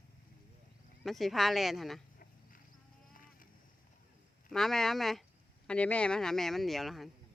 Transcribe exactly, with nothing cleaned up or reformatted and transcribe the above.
มันสีพาแลนหั่นนะ มาแม่มาแม่ อันนี้แม่มันนะแม่มันเหนียวแล้วหัน